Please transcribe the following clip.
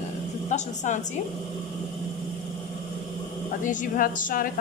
13 سنتيم. غادي نجيب هذا الشريط.